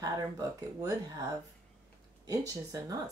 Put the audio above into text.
Pattern book, it would have inches and not